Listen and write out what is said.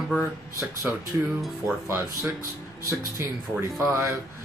Number 602-456-1645.